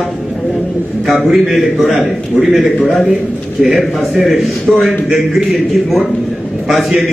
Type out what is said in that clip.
Ka burime elektorale, burime elektorale që herë pas here shtohen dhe ngrihen gjithmonë, pasi jemi.